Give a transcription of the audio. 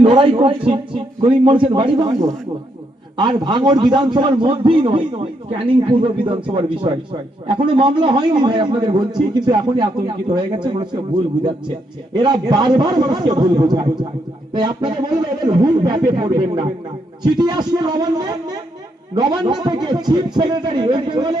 লড়াই করছি, গরিব মানুষের বাড়ি ভাঙবো। আর ভাঙড় বিধানসভার মধ্যেই নয়, ক্যানিং পূর্ব বিধানসভার বিষয়। এখনো মামলা হয়নি ভাই, আপনাদের বলছি, কিন্তু এখনই আতঙ্কিত হয়ে গেছে, মানুষকে ভুল বুঝাচ্ছে। এরা বারবার মানুষকে ভুল বোঝায়। তাই আপনাদের বলবো, এদের ভুল ট্যাপে পড়বেন না। চিঠি আসলো নবান্নে, নবান্ন থেকে চিফ সেক্রেটারি ওয়েস্ট বেঙ্গলের।